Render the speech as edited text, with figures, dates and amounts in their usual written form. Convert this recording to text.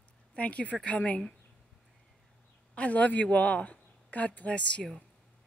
Thank you for coming. I love you all. God bless you.